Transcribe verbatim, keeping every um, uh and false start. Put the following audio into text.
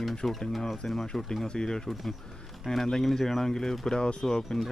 ഷൂട്ടിങ്ങോ cinema ഷൂട്ടിങ്ങോ serial ഷൂട്ടിങ്ങോ അങ്ങനെ എന്തെങ്കിലും ചെയ്യണമെങ്കിൽ പുരാവസ്തു വകുപ്പിന്റെ.